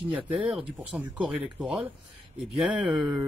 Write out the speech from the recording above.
Signataires, 10% du corps électoral, eh bien,